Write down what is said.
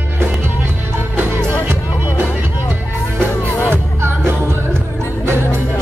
I know we're hurting.